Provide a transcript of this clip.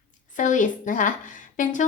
Service นะคะ เป็นช่วง